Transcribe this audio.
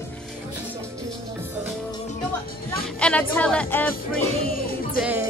And I tell her every day.